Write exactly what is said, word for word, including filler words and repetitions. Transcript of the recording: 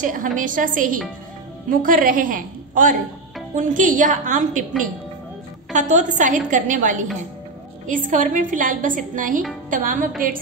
हमेशा से ही मुखर रहे हैं और उनकी यह आम टिप्पणी हतोत्साहित करने वाली है। इस खबर में फिलहाल बस इतना ही। तमाम अपडेट्स।